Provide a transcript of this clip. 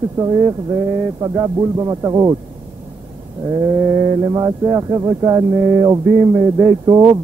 שצריך ופגע בול במטרות. למעשה החבר'ה כאן עובדים די טוב.